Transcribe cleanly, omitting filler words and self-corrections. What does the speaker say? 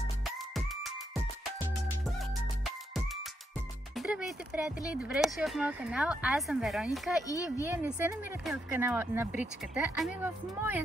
Здравейте, приятели! Добре дошли в моя канал. Аз съм Вероника и вие не се намирате в канала на Бричката, ами в моя.